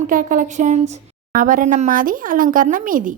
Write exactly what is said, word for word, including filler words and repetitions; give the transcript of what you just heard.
Collections. ఆభరణం మాది, అలంకరణ మీది.